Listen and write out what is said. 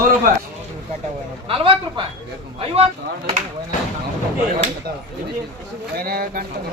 40 ರೂಪಾಯಿ, 50.